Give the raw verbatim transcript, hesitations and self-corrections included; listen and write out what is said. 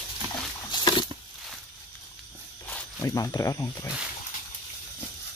អីបានត្រីអត់ក្នុងត្រី។